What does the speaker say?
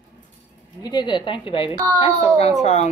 You did good. Thank you, baby. Okay, so we're going to try on.